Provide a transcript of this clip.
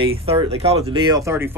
They call it the DL34.